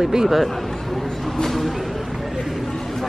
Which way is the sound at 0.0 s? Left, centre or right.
Centre.